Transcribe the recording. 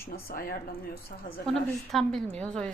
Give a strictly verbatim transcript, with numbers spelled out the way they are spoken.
Nasıl ayarlanıyorsa hazırlar. Bunu biz tam bilmiyoruz. O